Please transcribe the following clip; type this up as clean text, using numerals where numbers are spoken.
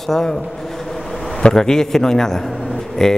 Porque aquí es que no hay nada.